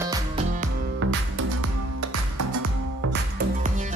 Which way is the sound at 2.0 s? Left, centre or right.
Right.